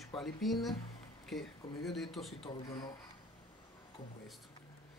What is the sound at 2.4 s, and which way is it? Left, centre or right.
Speech, centre.